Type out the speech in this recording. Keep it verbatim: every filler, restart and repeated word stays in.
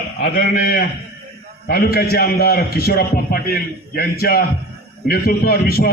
आदरणीय तालुक्याचे आमदार किशोरआप्पा पाटील यांच्या नेतृत्वावर विश्वास.